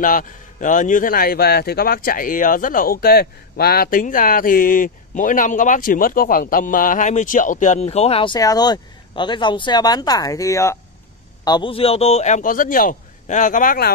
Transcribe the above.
Như thế này về thì các bác chạy rất là ok. Và tính ra thì mỗi năm các bác chỉ mất có khoảng tầm 20 triệu tiền khấu hao xe thôi. Ở cái dòng xe bán tải thì ở Vũ Duy Ô tô em có rất nhiều. Các bác nào.